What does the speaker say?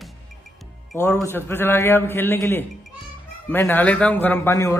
और वो छत पे चला गया अभी खेलने के लिए। मैं नहा लेता हूँ, गर्म पानी हो।